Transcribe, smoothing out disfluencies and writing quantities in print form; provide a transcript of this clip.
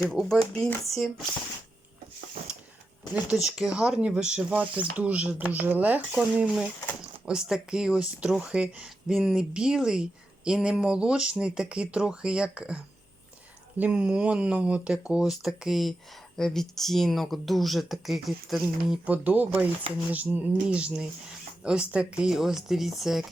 У бабінці. Ниточки гарні, вишивати дуже-дуже легко ними. Ось такий ось трохи він не білий і не молочний, такий трохи як лимонного такого ось такий відтінок. Дуже такий мені подобається, ніжний. Ось такий, ось дивіться, який.